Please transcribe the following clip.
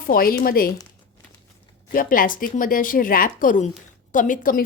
फॉईलमध्ये किंवा प्लॅस्टिकमध्ये असे रॅप करून कमीत कमी.